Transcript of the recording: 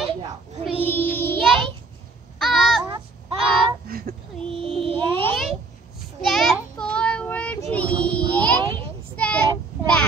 Plie, up, up, plie, step forward, plie, step back.